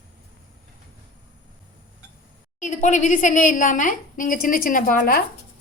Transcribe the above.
இது போல் விரிசலே இல்லாமல் நீங்கள் சின்ன சின்ன பாலாக.